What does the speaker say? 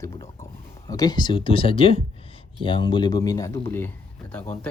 Turbo.com. Okey, so itu saja. Yang boleh berminat tu boleh datang contact.